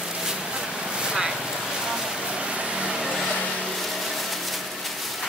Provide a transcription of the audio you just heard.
Klaar.